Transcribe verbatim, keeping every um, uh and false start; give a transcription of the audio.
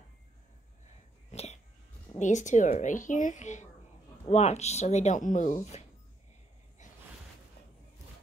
Okay, these two are right here. Watch so they don't move.